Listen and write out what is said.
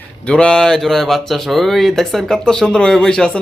জোড়ায় জোড়ায় বাচ্চা সহ, ওই দেখছেন কত সুন্দর ভাবে বসে আছে।